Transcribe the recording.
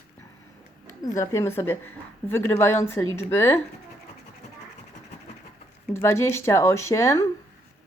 Zdrapiemy sobie wygrywające liczby. 28.